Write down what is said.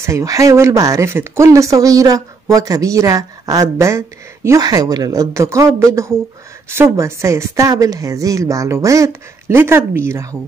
سيحاول معرفة كل صغيرة وكبيرة عن من يحاول الانتقام منه، ثم سيستعمل هذه المعلومات لتدميره.